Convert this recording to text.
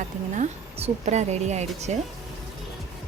பார்த்திங்கன்னா சூப்பராக ரெடி ஆயிடுச்சு.